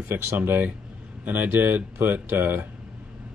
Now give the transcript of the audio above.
Fixed someday. And I did put